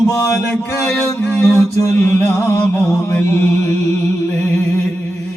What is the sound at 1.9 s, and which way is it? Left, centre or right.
Speech, left.